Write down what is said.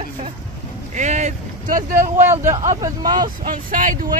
It was the well, the open mouth on sideways.